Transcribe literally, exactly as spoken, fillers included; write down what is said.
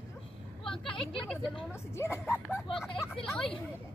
Wa ka ik lagi sila. Si Gina. Wa ka ik sila oy.